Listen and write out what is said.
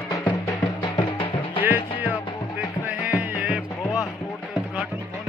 ये जी आप लोग देख रहे हैं, ये बवाह रोड का उद्घाटन होने।